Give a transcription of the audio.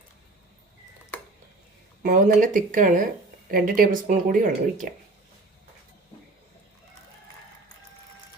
മാവ് നല്ല തിക്കാണ്. 2 table spoon കൂടി വെള്ളം ഒഴിക്കാം.